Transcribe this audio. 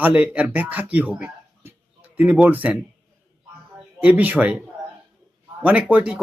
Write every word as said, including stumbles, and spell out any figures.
তাহলে এর ব্যাখ্যা কি হবে? তিনি বলছেন, এ বিষয়ে অনেক কয়টি।